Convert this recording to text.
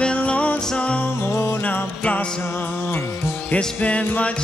Been lonesome, oh now blossom. It's been much.